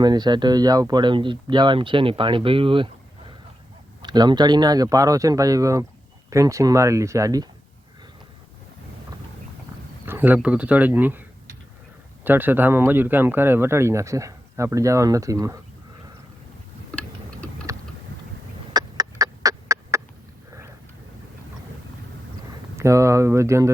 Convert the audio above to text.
એની side જવું પડે એમ જવા એમ છે નહીં, પાણી ભર્યું હોય. લમચડી ના કે પારો છે ને, પાછી ફેન્સિંગ મારેલી છે આડી. લગભગ તો ચડે જ નહીં. ચડશે તો આમાં મજૂર કામ કરે, વટાડી નાખશે. આપણે જવાનું નથી. હવે બધી અંદર.